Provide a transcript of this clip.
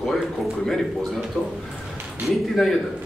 Koje, koliko je meni poznato, niti na jedan.